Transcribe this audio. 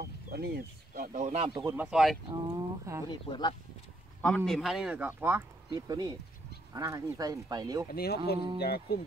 อันนี้เอาน้ำตัวหุ่นมาซอย อ๋อ ค่ะ ตัวนี้เปิดลัด พอมันเต็มให้นี่ก็พอปิดตัวนี้ อันนั้นให้นี่ใส่ไปเร็ว อันนี้เขาพ่นยาคุม